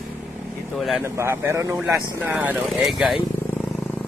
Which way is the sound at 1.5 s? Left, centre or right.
Right.